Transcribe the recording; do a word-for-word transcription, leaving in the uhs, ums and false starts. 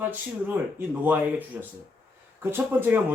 치유를 이 노아에게 주셨어요. 그 첫 번째가.